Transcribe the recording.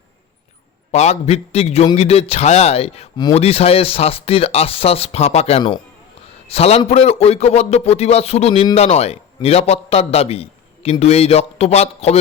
পাক ভিত্তিক জঙ্গিদের ছায়ায় মোদি শাহের শাস্তির আশ্বাস ফাঁপা কেন? সালানপুরের ঐক্যবদ্ধ প্রতিবাদ শুধু নিন্দা নয়, নিরাপত্তার দাবি। কিন্তু এই রক্তপাত কবে?